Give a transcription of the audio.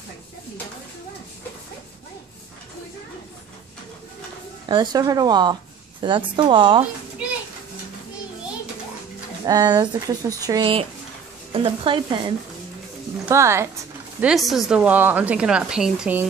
Now let's show her the wall. So that's the wall. And there's the Christmas tree and the playpen. But this is the wall I'm thinking about painting.